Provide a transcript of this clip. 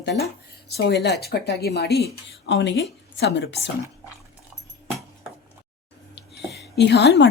ಅಂತಲ್ಲ. ಸೊ ಎಲ್ಲ ಅಚ್ಚುಕಟ್ಟಾಗಿ ಮಾಡಿ ಅವನಿಗೆ ಸಮರ್ಪಿಸೋಣ. ಈ ಹಾಲು.